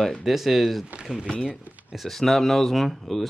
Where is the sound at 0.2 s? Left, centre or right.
Centre.